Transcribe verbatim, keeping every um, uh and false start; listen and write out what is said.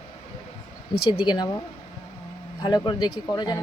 নিচের দিকে নামাও, ভালো করে দেখি করো যেন।